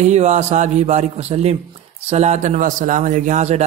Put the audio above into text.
व साहबी बारिक वसल्लम सलातन व सलाम। यहाँ से।